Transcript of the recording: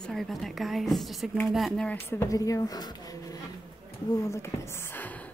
Sorry about that, guys. Just ignore that in the rest of the video. Ooh, look at this.